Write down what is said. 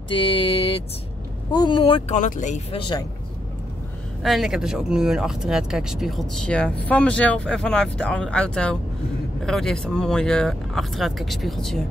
Dit. Hoe mooi kan het leven zijn? En ik heb dus ook nu een achteruitkijkspiegeltje van mezelf en vanuit de auto. Rodi heeft een mooie achteruitkijkspiegeltje.